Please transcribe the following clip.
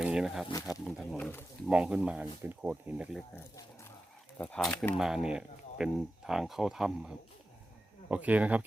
อย่างนี้นะครับนี่ครับบนถนนมองขึ้นมาเป็นโขดหินเล็กๆนะครับ แต่ทางขึ้นมาเนี่ยเป็นทางเข้าถ้ำครับ โอเคนะครับ